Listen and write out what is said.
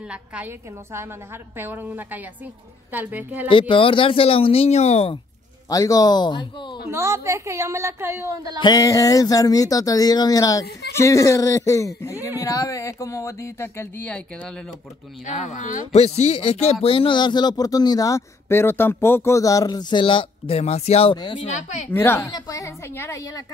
En la calle que no sabe manejar, peor en una calle así. Tal vez que se la Y peor dársela a un niño. Algo. No, es que ya me la caído donde la... Hey, enfermito, te digo, mira. Sí, rey. Es que mira, es como vos dijiste aquel día, hay que darle la oportunidad, va. Pues sí, es que es bueno darse la oportunidad, pero tampoco dársela demasiado. Mira, pues, mira. Ahí le puedes enseñar ahí en la